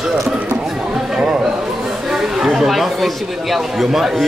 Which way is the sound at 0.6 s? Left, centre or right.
Centre.